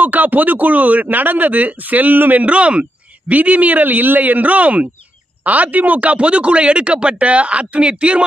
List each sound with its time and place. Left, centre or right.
0.0 s speech: right
2.4 s a man's voice: right